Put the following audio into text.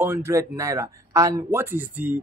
100 naira. And what is the